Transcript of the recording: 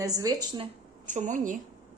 Незвичне, чому ні?